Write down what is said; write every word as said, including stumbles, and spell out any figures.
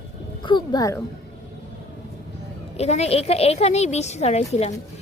খুব ভালো। এখানে এখানেই বিষ ছড়াইছিলাম।